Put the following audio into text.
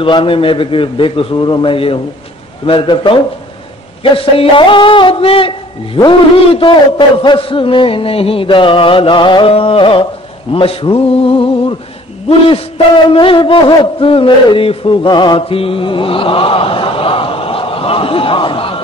ज़ुबान में मैं बेकसूर हूँ, मैं ये हूँ। तो मैं करता हूँ कि सैयाद ने यूं ही तो कफस में नहीं डाला, मशहूर गुलिस्तां में बहुत मेरी फुगा थी।